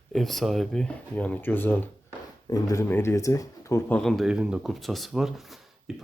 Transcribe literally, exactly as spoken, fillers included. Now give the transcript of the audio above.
Ev sahibi yəni gözəl endirim eləyəcək. Torpağın da evin də kupçası var.